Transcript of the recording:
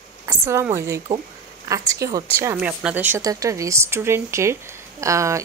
আসসালামু আলাইকুম। আজকে হচ্ছে আমি আপনাদের সাথে একটা রেস্টুরেন্টের।